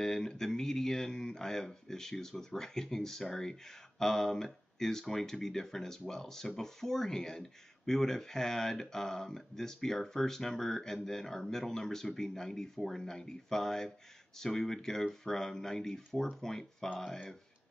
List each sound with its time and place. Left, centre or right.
0.0 s speech: centre